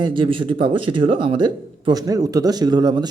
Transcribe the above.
যে বিষয়টি পাবো সেটি হলো আমাদের প্রশ্নের উত্তর দেওয়া, সেগুলো হলো আমাদের।